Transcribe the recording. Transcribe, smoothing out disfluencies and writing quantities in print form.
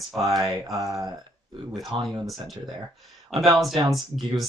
By with Hanyuu in the center there. Unbalanced Dance gives